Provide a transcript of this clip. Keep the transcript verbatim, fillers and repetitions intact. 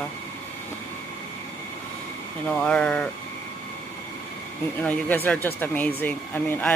You know, are, you know, you guys are just amazing. I mean, I.